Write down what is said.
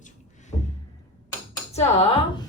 자.